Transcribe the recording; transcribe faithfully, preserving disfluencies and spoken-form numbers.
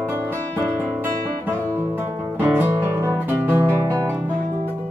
(no speech)